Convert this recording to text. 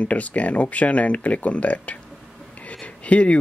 Interscan option and click on that. Here you